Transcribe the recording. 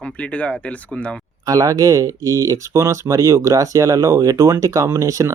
కంప్లీట్గా తెలుసుకుందాం. అలాగే ఈ ఎక్స్పోనస్ మరియు గ్రాసియాలలో ఎటువంటి కాంబినేషన్.